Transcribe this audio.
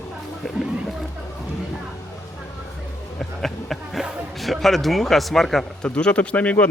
Ale dmucha, smarka, to dużo, to przynajmniej głodny.